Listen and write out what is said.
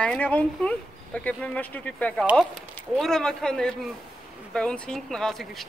Kleine Runden, da geht man immer ein Stück bergauf. Oder man kann eben bei uns hinten raus wirklich.